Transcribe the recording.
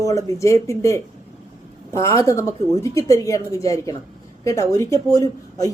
വിജയത്തിന്റെ പാത നമുക്ക് ഒരുക്കി തരികയാണെന്ന് വിചാരിക്കണം കേട്ടോ. ഒരിക്കൽ പോലും.